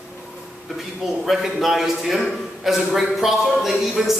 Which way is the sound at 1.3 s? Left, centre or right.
Centre.